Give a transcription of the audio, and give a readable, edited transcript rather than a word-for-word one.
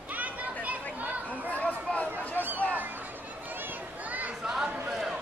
Não deixa raspar, não deixa raspar. Pesado, velho.